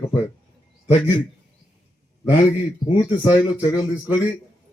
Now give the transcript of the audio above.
తగ్గింది. దానికి పూర్తి స్థాయిలో చర్యలు తీసుకొని.